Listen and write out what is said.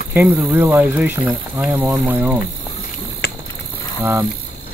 Came to the realization that I am on my own.